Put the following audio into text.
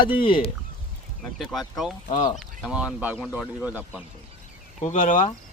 દઈએ. નક્કી એક વાત કહું? હા. તમારા ભાગમાં 1.5 વીઘો જ આપવાનું છે. શું કરવા?